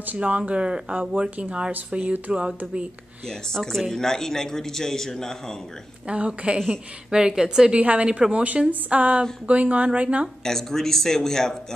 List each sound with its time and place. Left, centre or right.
0.0 s speech: right
3.3 s a man's voice: centre
6.0 s speech: right
7.1 s a woman's voice: centre
7.8 s speech: right
10.4 s a man's voice: centre